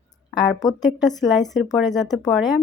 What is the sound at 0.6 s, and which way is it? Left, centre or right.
Speech, centre.